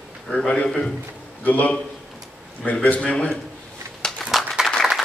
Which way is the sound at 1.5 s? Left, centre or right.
Left.